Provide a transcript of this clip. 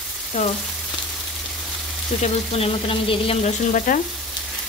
তো 2 টেবিল স্পুনের মতন আমি দিয়ে দিলাম রসুন বাটা।